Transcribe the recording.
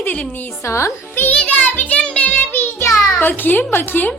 Edelim Nisan. Bir daha bizim bebe bir daha. Bakayım bakayım.